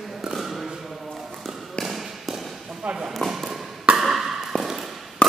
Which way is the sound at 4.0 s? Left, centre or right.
Centre.